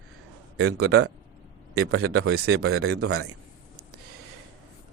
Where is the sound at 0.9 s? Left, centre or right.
Right.